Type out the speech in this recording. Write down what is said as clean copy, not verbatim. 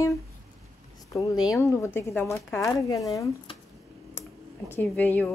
Estou lendo, vou ter que dar uma carga, né? Aqui veio.